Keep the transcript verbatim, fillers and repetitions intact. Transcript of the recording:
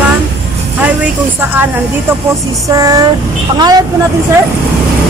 Highway kung saan nandito po si Sir. Pangalan po natin, Sir?